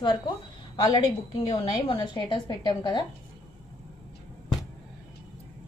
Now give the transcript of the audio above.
వరకు ఆల్రెడీ బుకింగే ఉన్నాయి. మొన్న స్టేటస్ పెట్టాం కదా.